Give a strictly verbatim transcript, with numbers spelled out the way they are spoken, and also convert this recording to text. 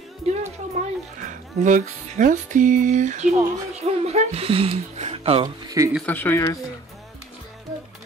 You don't show mine. Looks nasty. You don't show mine. Oh, okay, you still show yours.